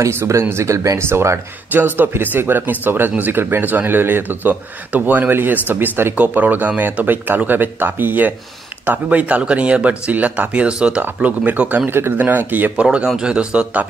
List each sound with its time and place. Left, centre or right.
0.0 s speech: right
1.7 s speech: right
11.9 s speech: right
12.8 s speech: centre